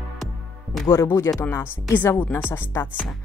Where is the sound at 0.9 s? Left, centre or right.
Left.